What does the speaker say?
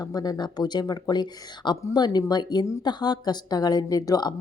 ಅಮ್ಮನನ್ನು ಪೂಜೆ ಮಾಡ್ಕೊಳ್ಳಿ. ಅಮ್ಮ ನಿಮ್ಮ ಎಂತಹ ಕಷ್ಟಗಳನ್ನಿದ್ರೂ ಅಮ್ಮ.